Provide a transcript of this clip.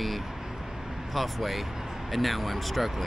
Pathway, and now I'm struggling.